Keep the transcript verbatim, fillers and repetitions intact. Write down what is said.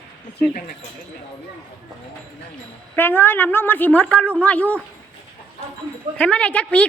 มันชื่อจังไหนก่อน แปลงเอ้ยน้ำนมมันสิหมดก็ลูกน้อยอยู่ ให้มาได้จักปี